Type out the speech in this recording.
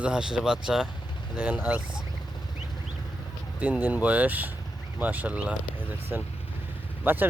হাঁসের বাচ্চা দেখেন, আজ 3 দিন বয়স, মাশাল্লাহ। এই দেখছেন বাচ্চা।